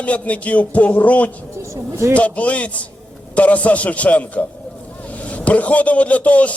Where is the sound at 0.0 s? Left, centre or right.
Centre.